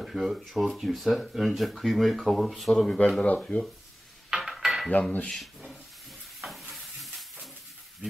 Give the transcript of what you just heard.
Yapıyor çoğu kimse. Önce kıymayı kavurup sonra biberleri atıyor. Yanlış.